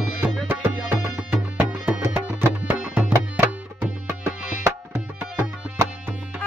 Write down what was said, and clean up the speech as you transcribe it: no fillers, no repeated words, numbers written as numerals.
(no speech)